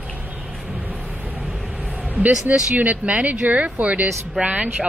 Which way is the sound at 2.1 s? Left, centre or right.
Right.